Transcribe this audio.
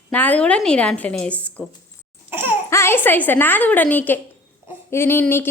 నాది కూడా నీ దాంట్లోనే వేసుకో. ఇస్తా ఇస్తా, నాది కూడా నీకే. ఇది నేను నీకు.